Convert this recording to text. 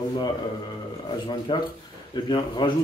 Allah H24, eh bien rajoute.